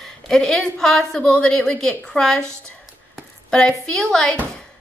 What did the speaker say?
It is possible that it would get crushed, but I feel like